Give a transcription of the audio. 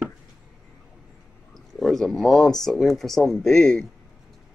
Where's a monster? Waiting for something big.